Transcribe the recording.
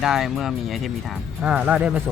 ได้เมื่อมีไอเทมมีฐาน ไล่ได้ไม่ส